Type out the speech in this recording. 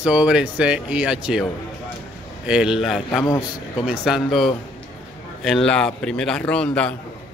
Sobre CIHO. Estamos comenzando en la primera ronda.